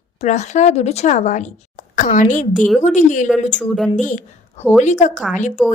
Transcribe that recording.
ప్రహ్లాదుడు చావాలి. కానీ దేవుడి లీలలు చూడండి, హోలిక కాలిపోయి.